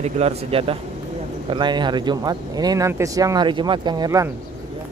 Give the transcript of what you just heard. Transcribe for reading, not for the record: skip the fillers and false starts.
Digelar sejadah karena ini hari Jumat. Ini nanti siang hari Jumat, Kang Irlan.